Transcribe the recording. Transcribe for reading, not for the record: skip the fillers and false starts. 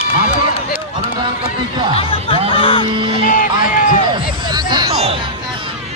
Masuk penendang ketiga dari AJS Seto.